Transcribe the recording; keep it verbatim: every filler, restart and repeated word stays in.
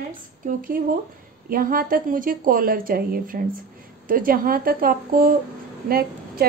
Friends, क्योंकि वो यहाँ तक मुझे कॉलर चाहिए फ्रेंड्स। तो जहाँ तक आपको नेक।